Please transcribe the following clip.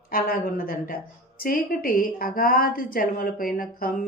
అలాగున్నదంట. చీకటి అగాధ జలములపైన.